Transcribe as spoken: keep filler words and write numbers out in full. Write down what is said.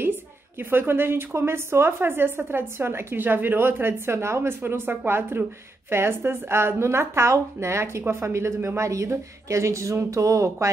Que foi quando a gente começou a fazer essa tradicional, que já virou tradicional, mas foram só quatro festas, uh, no Natal, né, aqui com a família do meu marido, que a gente juntou